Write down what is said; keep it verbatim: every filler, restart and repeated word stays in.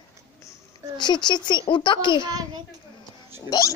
Čečicí útoky.